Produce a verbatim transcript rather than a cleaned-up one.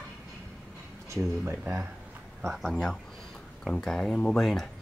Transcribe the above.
Trừ bảy mươi ba rồi, bằng nhau. Còn cái mô B này.